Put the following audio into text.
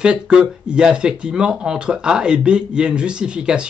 Fait qu'il y a effectivement entre A et B, il y a une justification.